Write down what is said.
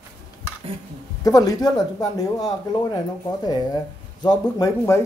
Cái phần lý thuyết là chúng ta nếu cái lỗi này nó có thể do bước mấy bước mấy.